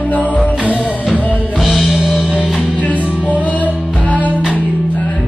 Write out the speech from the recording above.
No, no, no, no, no. You just want I.